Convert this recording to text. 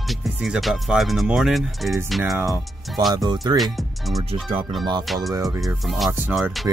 Pick these things up at 5 in the morning. It is now 5:03 and we're just dropping them off all the way over here from Oxnard. We